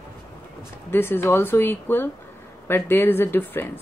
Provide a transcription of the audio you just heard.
This is also equal, but there is a difference.